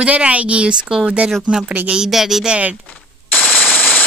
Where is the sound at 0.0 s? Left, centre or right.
Right.